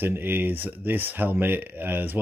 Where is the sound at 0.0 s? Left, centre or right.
Right.